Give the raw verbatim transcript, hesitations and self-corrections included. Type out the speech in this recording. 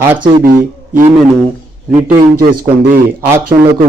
RCB ఈమెను retain చేసుకుంది. ఆక్షన్లోకి.